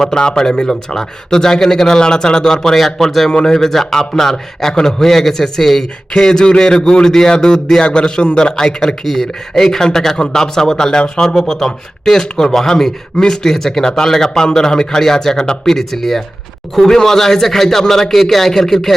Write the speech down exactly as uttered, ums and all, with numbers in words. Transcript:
মাত্র আপাড়ে মিলন ছাড়া। তো যাইখানে কেন লাড়াচাড়া দেওয়ার পরে এক পর্যায়ে মনে হবে যে আপনার এখন হয়ে গেছে সেই খেজুরের গুড় দিয়া দুধ দিয়ে একবারে সুন্দর আইখার ক্ষীর। এইখানটাকে এখন দাবসাবো, তাহলে সর্বপ্রথম টেস্ট করবো আমি মিষ্টি হয়েছে কিনা। তার লেগা পান ধরে আমি খাড়িয়ে আছি এখানটা পিরিচ লিয়ে। খুবই মজা হয়েছে খাইতে। আপনারা কে কে আইখার ক্ষীর খেয়ে?